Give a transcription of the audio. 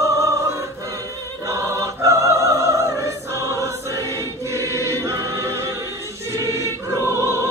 La care să se închine și.